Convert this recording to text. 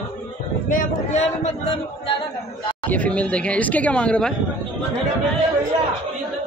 मैं अब रुपया भी मतलब ज़्यादा। ये फीमेल देखें, इसके क्या मांग रहे भाई?